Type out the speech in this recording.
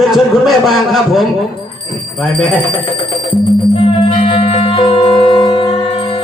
เชิญคุณแม่บางครับผม ไปแม่